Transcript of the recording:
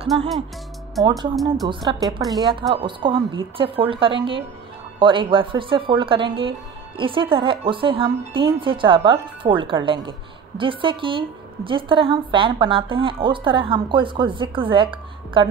रखना है। और जो हमने दूसरा पेपर लिया था उसको हम बीच से फोल्ड करेंगे और एक बार फिर से फोल्ड करेंगे। इसी तरह उसे हम 3 से 4 बार फोल्ड कर लेंगे, जिससे कि जिस तरह हम फ़ैन बनाते हैं उस तरह हमको इसको जिग जैग करना।